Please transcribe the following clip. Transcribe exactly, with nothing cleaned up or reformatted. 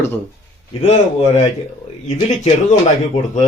കൊടുത്തത്? ഇത് ഇതിൽ ചെറുതുണ്ടാക്കി കൊടുത്തത്.